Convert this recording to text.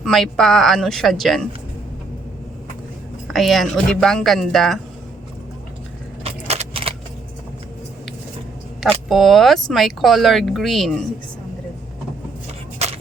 May pa ano siya dyan. Ayan, o diba ang ganda? Tapos, may color green. 600.